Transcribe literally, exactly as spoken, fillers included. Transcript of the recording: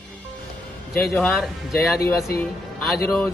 જય જોહાર, જય આદિવાસી. આજરોજ.